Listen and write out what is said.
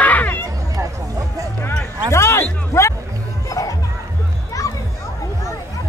Guys!